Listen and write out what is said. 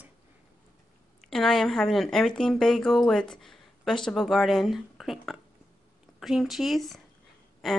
And I am having an everything bagel with vegetable garden cream cheese.